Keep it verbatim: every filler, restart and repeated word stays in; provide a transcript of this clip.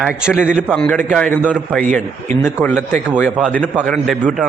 Actually ഇതിൽ പങ്കെടുക്കായിരുന്ന ഒരു പയ്യൻ ഇന്ന് കൊല്ലത്തേക്ക് പോയി. അപ്പോൾ അതിന് പകരം ഡെബ്യൂട്ടാണ്.